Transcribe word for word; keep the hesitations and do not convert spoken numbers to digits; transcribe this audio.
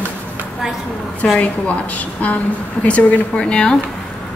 I can watch. Sorry, you can watch. Um, okay, so we're gonna pour it now.